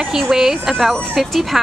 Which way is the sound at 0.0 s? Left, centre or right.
Centre.